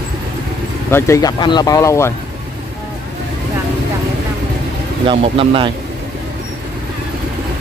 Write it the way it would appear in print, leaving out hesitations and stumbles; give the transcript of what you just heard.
Rồi chị gặp anh là bao lâu rồi? Gần một năm. Gần một năm nay.